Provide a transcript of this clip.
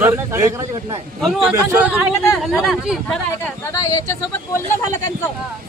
एक दादा, ऐका दादा, याच्यासोबत बोलणं झालं त्यांचं.